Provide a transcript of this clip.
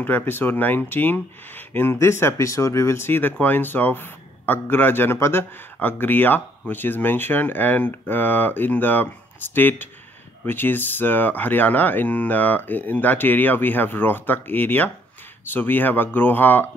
To episode 19. In this episode, we will see the coins of Agra Janapada, Agria, which is mentioned, and in the state which is Haryana. In that area, we have Rohtak area. So we have Agroha